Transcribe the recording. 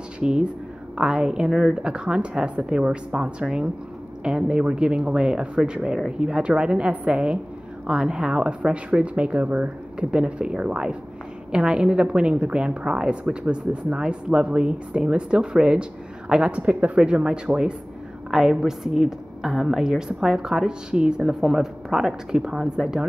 Cheese. I entered a contest that they were sponsoring, and they were giving away a refrigerator. You had to write an essay on how a FreshFridge makeover could benefit your life. And I ended up winning the grand prize, which was this nice, lovely stainless steel fridge. I got to pick the fridge of my choice. I received a year's supply of cottage cheese in the form of product coupons that don't